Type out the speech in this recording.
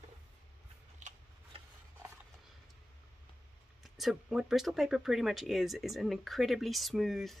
So what Bristol paper pretty much is, is an incredibly smooth